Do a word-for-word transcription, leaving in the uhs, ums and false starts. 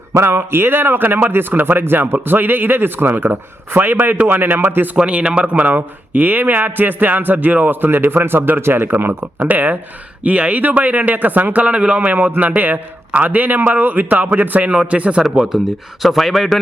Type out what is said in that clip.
మనం ఏదైనా ఒక నెంబర్ తీసుకుంటాం for example so ఇదే ఇదే తీసుకుందాం ఇక్కడ five by two అనే నెంబర్ తీసుకొని ఈ నెంబర్కు మనం ఏమి యాడ్ చేస్తే ఆన్సర్ జీరో వస్తుంది డిఫరెన్స్ అబ్జర్వ్ చేయాలి ఇక్కడ మనకు అంటే ఈ ఐదు బై రెండు యొక్క సంకలన విలోమం ఏమవుతుందంటే అదే number with opposite sign note చేస్తే సరిపోతుంది so five by two.